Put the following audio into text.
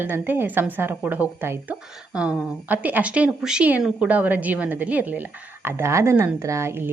ಸಂಸಾರ ಕೂಡ ಹೋಗ್ತಾ ಇತ್ತು. ಅಷ್ಟೇನು ಖುಷಿ ಏನು ಕೂಡ ಅವರ ಜೀವನದಲ್ಲಿ ಇರಲಿಲ್ಲ. ಅದಾದ ನಂತರ ಇಲ್ಲಿ.